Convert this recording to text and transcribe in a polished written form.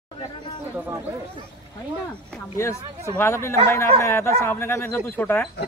ये सुभाष अपनी लंबाई नापने आया था, सांप ने कहा मेरे से तू छोटा है।